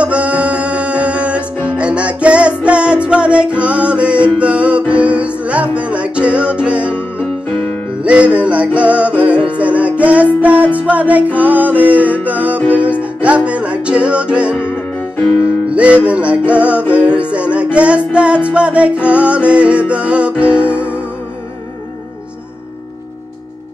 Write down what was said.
Lovers, and I guess that's why they call it the blues. Laughing like children, living like lovers, and I guess that's why they call it the blues. Laughing like children, living like lovers, and I guess that's why they call it the blues.